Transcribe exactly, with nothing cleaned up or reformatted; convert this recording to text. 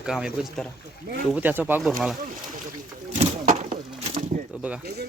काम आहे बघ चितारा, तो बघ त्याचा पाक भरून आला तो बघा.